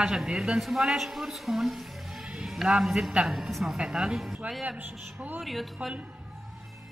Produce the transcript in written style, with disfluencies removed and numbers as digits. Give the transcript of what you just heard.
حاجة باردة نصبوا عليها شحور سخون. لا مازال تغلي، تسمعوا فيها تغلي شوية باش الشحور يدخل.